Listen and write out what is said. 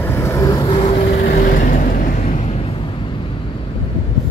(no speech)